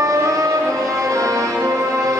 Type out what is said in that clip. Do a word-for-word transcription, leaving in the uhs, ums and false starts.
(no speech)